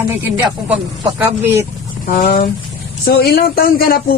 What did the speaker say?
Hindi ako pagpakabit. So ilang taon ka na po?